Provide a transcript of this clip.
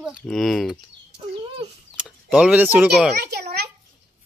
তল বেজে শুরু কর।